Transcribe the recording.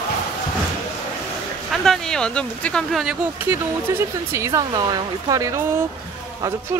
한 단이 완전 묵직한 편이고 키도 70cm 이상 나와요. 이파리도 아주